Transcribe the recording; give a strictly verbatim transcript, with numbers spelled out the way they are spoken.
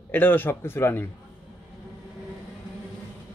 এটারও সব কিছু রানিং।